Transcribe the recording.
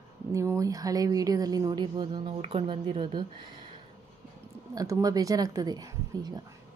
ನೀವು ಹಳೆ ವಿಡಿಯೋದಲ್ಲಿ ನೋಡಿರ್ಬೋದು, ನಾವು ಉಡ್ಕೊಂಡು ಬಂದಿರೋದು. ತುಂಬ ಬೇಜಾರಾಗ್ತದೆ ಈಗ.